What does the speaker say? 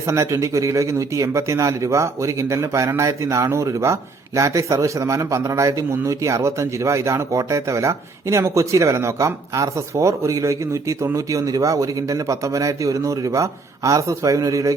SNR 20-ക്ക് ഒരു കിലോയ്ക്ക് 184 രൂപ, ഒരു കിൻഡലിന് 18,400 രൂപ. ലാറ്റക്സ് 60% 12,365 രൂപ. ഇതാണ് കോട്ടയത്തെ വില. ഇനി നമുക്ക് കൊച്ചിയിലെ വില നോക്കാം. RSS 4 ഒരു കിലോയ്ക്ക് 191 രൂപ, ഒരു കിൻഡലിന് 19,100 രൂപ. RSS 5-ന് ഒരു കിലോയ്ക്ക്